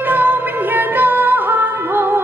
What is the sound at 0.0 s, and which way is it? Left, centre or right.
Music, right.